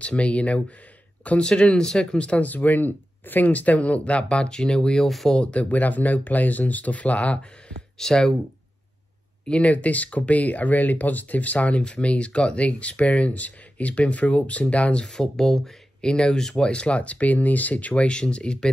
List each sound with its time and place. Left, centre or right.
0.0 s speech: left
5.0 s speech: centre
5.4 s speech: left
8.0 s speech: centre
9.5 s speech: left
15.0 s speech: centre
16.0 s speech: centre